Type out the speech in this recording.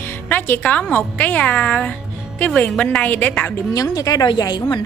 Nó chỉ có một cái viền bên đây để tạo điểm nhấn cho cái đôi giày của mình.